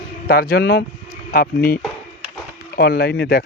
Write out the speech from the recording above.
তার জন্য আপনি অনলাইনে দেখা।